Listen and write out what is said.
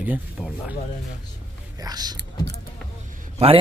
Pollar. Yaxshi.